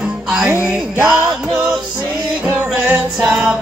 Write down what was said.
I ain't got no cigarettes.